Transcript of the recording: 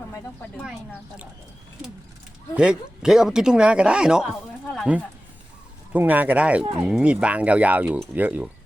ทำไมต้องประเดิมห้องน้ำตลอดเลย เค้กเค้กเอาไปกินทุ่งนาก็ได้เนาะ เอาเอิญข้างหลังอะ ทุ่งนาก็ได้ มีดบางยาวๆอยู่ เยอะอยู่